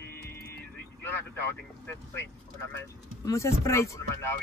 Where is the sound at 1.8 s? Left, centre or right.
Centre.